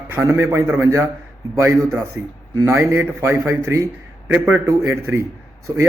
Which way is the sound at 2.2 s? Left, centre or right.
Right.